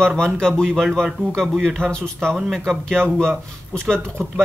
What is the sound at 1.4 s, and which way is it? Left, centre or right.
Speech, centre.